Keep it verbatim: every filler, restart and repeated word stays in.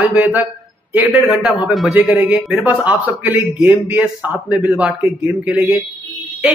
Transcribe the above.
बजे तक, एक डेढ़ घंटा वहां पे मजे करेंगे। मेरे पास आप सबके लिए गेम भी है, साथ में बिल बांट के गेम खेलेंगे। एक।